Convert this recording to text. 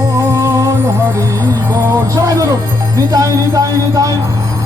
হরি বল। সবাই বলুন নিতাই নিতাই নিতাই।